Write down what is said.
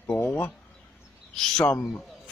Borger, som.